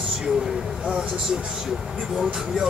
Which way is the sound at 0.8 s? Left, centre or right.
Centre.